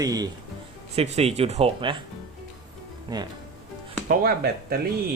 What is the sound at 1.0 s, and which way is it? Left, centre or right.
Speech, right.